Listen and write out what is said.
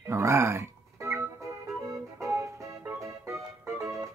Alright.